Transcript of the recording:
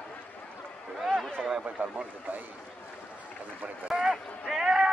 Pero me gusta que vaya por el monte, para ahí. También por ahí.